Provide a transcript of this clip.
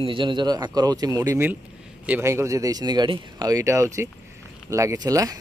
ନିଜ ନିଜର ଆଙ୍କର ହେଉଛି ମୁଢ଼ି ମିଲ୍, ଏ ଭାଇଙ୍କର ଯିଏ ଦେଇଛନ୍ତି ଗାଡ଼ି। ଆଉ ଏଇଟା ହେଉଛି ଲାଗିଥିଲା।